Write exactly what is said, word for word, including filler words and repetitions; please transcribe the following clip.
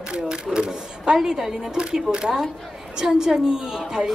그 그러면 빨리 달리는 토끼보다 천천히 달리는.